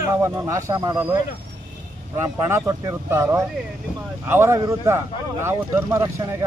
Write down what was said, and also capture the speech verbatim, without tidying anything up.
ಧರ್ಮವನ್ನು ನಾಶ ಮಾಡಲು ಪ್ರ- ಪಣ ತೊಟ್ಟಿರುತ್ತಾರೋ ಅವರ ವಿರುದ್ಧ ನಾವು ಧರ್ಮ ರಕ್ಷಣೆಗೆ.